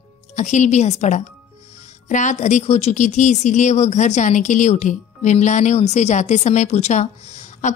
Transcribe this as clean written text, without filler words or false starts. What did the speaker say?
अखिल भी हंस पड़ा। रात अधिक हो चुकी थी, इसीलिए वह घर जाने के लिए उठे। विमला ने उनसे जाते समय पूछा, अब